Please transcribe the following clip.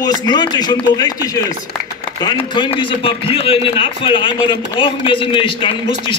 Wo es nötig und wo richtig ist. Dann können diese Papiere in den Abfalleimer, dann brauchen wir sie nicht. Dann muss die